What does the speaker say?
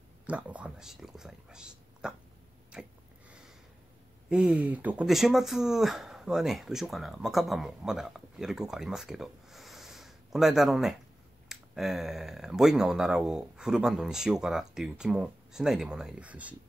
なお話でございました。はい。これで週末はね、どうしようかな。まあ、カバーもまだやる曲ありますけど、この間のね、ボインがおならをフルバンドにしようかなっていう気もしないでもないですし。